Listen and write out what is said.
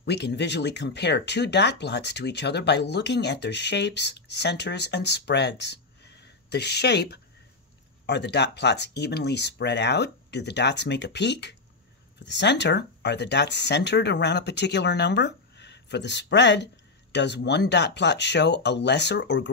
We can visually compare two dot plots to each other by looking at their shapes, centers, and spreads. The shape, are the dot plots evenly spread out? Do the dots make a peak? For the center, are the dots centered around a particular number? For the spread, does one dot plot show a lesser or